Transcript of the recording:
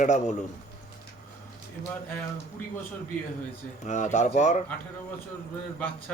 বলুন। এবার 20 বছর বিয়ে হয়েছে। হ্যাঁ, তারপর? 18 বছরের বাচ্চা।